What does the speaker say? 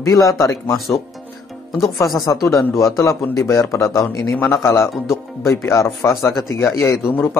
Bila tarik masuk, untuk fasa 1 dan 2 telah pun dibayar pada tahun ini, manakala untuk BPR fasa ketiga iaitu merupakan